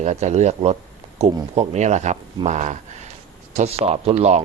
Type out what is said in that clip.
ก็จะเลือกรถกลุ่มพวกนี้แหละครับ มา ทดสอบทดลอง